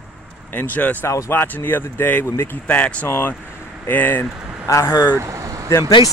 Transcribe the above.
And just, I was watching the other day with Mickey Factz on, and I heard them.